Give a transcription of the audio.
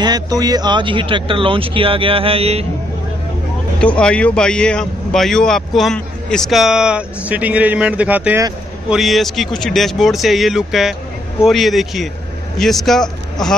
हैं। तो ये आज ही ट्रैक्टर लॉन्च किया गया है ये। तो आइयो भाइयों आपको हम इसका सिटिंग अरेंजमेंट दिखाते हैं। और ये इसकी कुछ डैशबोर्ड से ये लुक है। और ये देखिए ये इसका।